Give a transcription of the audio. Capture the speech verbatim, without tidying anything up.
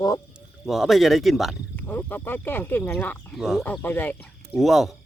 กบ บ่เอาไปจะได้กินบาด เอาก็ไปแกงกินน่ะเนาะ บ่ อูเอาก็ได้ อูเอา